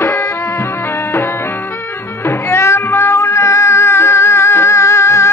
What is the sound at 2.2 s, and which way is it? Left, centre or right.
Cat, left.